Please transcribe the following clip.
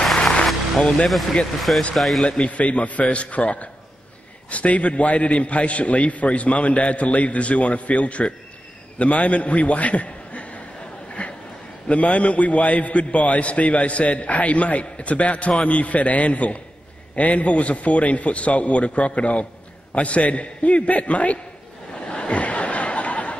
I will never forget the first day he let me feed my first croc. Steve had waited impatiently for his mum and dad to leave the zoo on a field trip. The moment we waved goodbye, Steve-O said, "Hey mate, it's about time you fed Anvil." Anvil was a 14-foot saltwater crocodile. I said, "You bet, mate."